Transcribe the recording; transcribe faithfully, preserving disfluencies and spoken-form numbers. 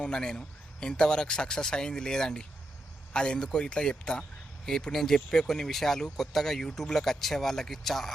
ఉన్నా నేను. ఇంతవరకు సక్సెస్ అయింది లేదండి. అది ఎందుకో ఇట్లా చెప్తా. ఇప్పుడు నేను చెప్పే కొన్ని విషయాలు కొత్తగా యూట్యూబ్లోకి వచ్చే వాళ్ళకి చాలా.